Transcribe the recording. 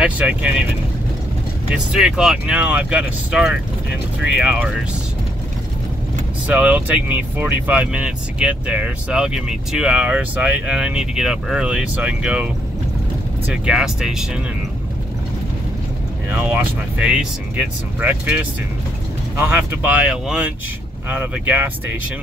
Actually, I can't even. It's 3 o'clock now. I've got to start in 3 hours. So it'll take me 45 minutes to get there. So that'll give me 2 hours. And I need to get up early so I can go to a gas station and, you know, wash my face and get some breakfast. And I'll have to buy a lunch out of a gas station.